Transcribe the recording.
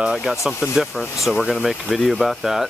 Got something different, so we're going to make a video about that.